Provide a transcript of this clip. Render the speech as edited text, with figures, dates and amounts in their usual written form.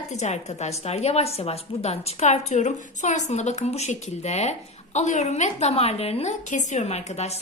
Arkadaşlar yavaş yavaş buradan çıkartıyorum. Sonrasında bakın bu şekilde alıyorum ve damarlarını kesiyorum arkadaşlar.